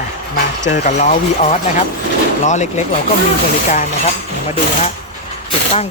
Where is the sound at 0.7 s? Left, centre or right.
Left.